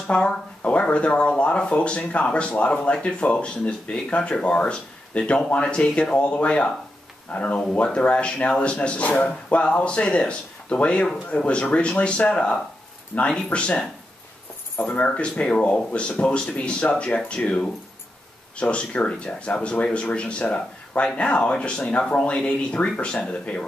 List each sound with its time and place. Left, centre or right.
0.0 s speech: centre